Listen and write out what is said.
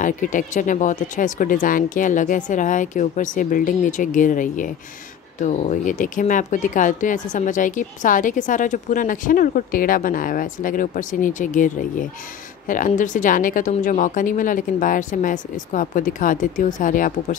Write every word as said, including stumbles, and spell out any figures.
Architecture ने बहुत अच्छा इसको डिज़ाइन किया, लग ऐसे रहा है कि ऊपर से बिल्डिंग नीचे गिर रही है। तो ये देखिए, मैं आपको दिखा देती हूँ, ऐसे समझ आएगी। सारे के सारा जो पूरा नक्शा है ना, उनको टेढ़ा बनाया हुआ है, ऐसे लग रहा है ऊपर से नीचे गिर रही है। फिर अंदर से जाने का तो मुझे मौका नहीं मिला, लेकिन बाहर से मैं इसको आपको दिखा देती हूँ। सारे आप ऊपर।